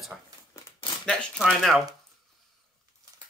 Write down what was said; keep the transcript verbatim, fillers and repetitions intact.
Let's try now.